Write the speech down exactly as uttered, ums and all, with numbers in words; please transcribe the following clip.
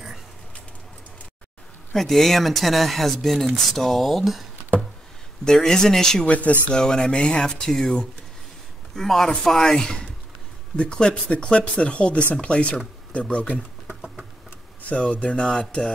All right, the A M antenna has been installed. There is an issue with this though, and I may have to modify the clips. The clips that hold this in place are they're broken, so they're not. Uh,